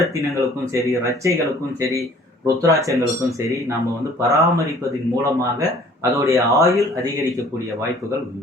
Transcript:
ரத்தினங்களுக்கும் சரி, ரச்சைகளுக்கும் சரி, ருத்ராட்சங்களுக்கும் சரி, நாம் வந்து பராமரிப்பதின் மூலமாக அதோடைய ஆயுள் அதிகரிக்கக்கூடிய வாய்ப்புகள் உண்டு.